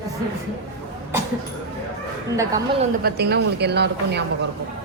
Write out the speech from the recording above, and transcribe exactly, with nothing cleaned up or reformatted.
இந்த கம்மல் வந்து பார்த்தீங்கன்னா உங்களுக்கு எல்லாருக்கும் ஞாபகம் இருக்கும்.